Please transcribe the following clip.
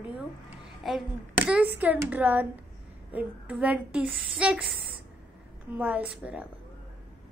And this can run in 26 miles per hour.